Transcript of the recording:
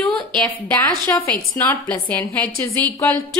F dash of x naught plus nh is equal to.